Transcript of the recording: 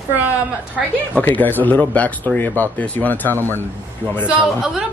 From Target. Okay guys, a little backstory about this. You want to tell them or you want me to tell them? A little